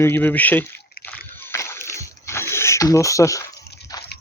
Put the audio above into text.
Gibi bir şey. Şimdi dostlar.